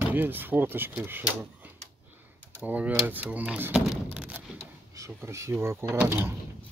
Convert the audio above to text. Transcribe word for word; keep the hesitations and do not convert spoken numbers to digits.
Дверь с форточкой, все как полагается у нас. Все красиво, аккуратно.